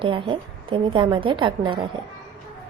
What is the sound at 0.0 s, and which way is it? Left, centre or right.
A woman's voice, right.